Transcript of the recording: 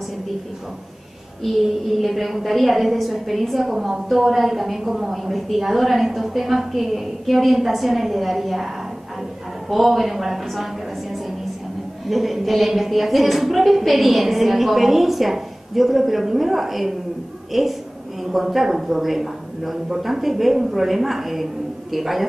Científico. Y le preguntaría desde su experiencia como autora y también como investigadora en estos temas, ¿qué orientaciones le daría a los jóvenes o a las personas que recién se inician en la investigación? Desde su propia experiencia. Desde mi experiencia, yo creo que lo primero es encontrar un problema. Lo importante es ver un problema que vaya.